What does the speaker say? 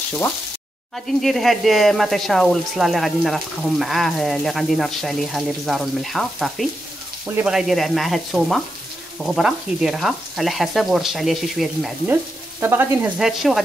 الشوا. غادي ندير هاد مطيشه والبصله اللي غادي نرافقهم معاه، اللي غادي نرش عليها الابزار والملحه صافي. واللي بغى يدير معاها الثومه غبرة يديرها على حسب، ورش عليها شي شوية د المعدنوس. دابا غادي نهز هادشي وغادي.